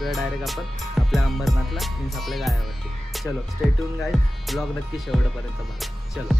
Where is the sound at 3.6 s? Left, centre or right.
Centre.